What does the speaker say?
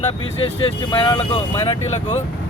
BC, SC, ST మైనార్టీలకు.